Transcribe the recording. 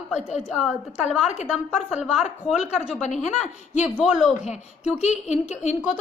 तलवार के दम पर सलवार खोल कर जो बने हैं ना, ये वो लोग हैं, क्योंकि इनको तो।